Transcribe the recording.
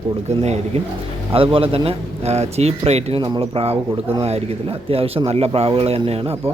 കൊടുക്കുന്നതായിരിക്കും. അതുപോലെ തന്നെ ചീപ്പ് റേറ്റിന് നമ്മൾ പ്രാവ് കൊടുക്കുന്നതായിരിക്കത്തില്ല. അത്യാവശ്യം നല്ല പ്രാവുകൾ തന്നെയാണ്. അപ്പോൾ.